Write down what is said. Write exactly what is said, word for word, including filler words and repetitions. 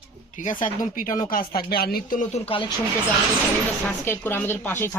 ঠিক আছে, একদম পিটানো কাজ থাকবে। আর নিত্য নতুন কালেকশন পেতে আমাদের চ্যানেলটা সাবস্ক্রাইব করে আমাদের পাশেই।